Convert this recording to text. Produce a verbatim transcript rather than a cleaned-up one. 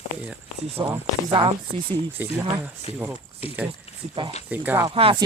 สี่สองสี่สามสี่สี่สี่ห้า สี่หกสี่เจ็ด สี่แปด สี่เก้า ห้าสิบ.